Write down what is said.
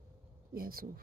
Yes.